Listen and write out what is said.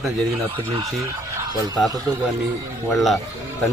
జరిగినప్పటి నుంచి వాళ్ళ తాతతో కానీ వాళ్ళ తండ్రి.